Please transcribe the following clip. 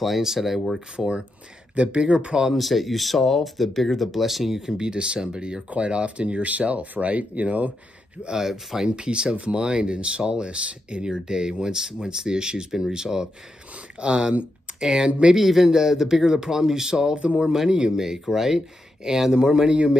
Clients that I work for, the bigger problems that you solve, the bigger the blessing you can be to somebody, or quite often yourself, right? You know, find peace of mind and solace in your day once the issue's been resolved. And maybe even the bigger the problem you solve, the more money you make, right? And the more money you